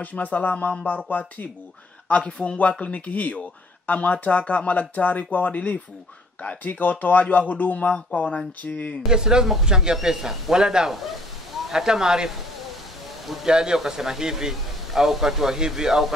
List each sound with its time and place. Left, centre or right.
0.0 s speech: left
2.0 s speech: left
9.0 s speech: centre
13.5 s speech: centre